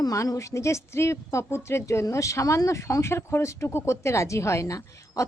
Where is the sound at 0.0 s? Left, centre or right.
Left.